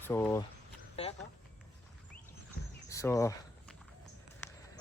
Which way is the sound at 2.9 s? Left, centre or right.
Centre.